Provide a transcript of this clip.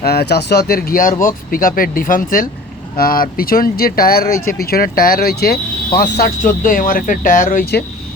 400 হাতের gear box, pick আপের differential. আর পিছন যে টায়ার রয়েছে, পিছনের টায়ার রয়েছে 5 60 14 এমআরএফের টায়ার রয়েছে।